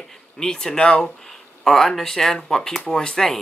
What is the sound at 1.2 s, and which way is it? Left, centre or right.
Speech, centre.